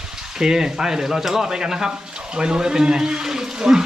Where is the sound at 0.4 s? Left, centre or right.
Centre.